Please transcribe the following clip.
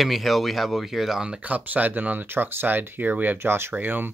Timmy Hill we have over here on the Cup side. Then on the truck side here we have Josh Reaume.